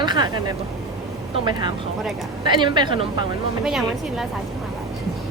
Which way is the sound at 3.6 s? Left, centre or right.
Centre.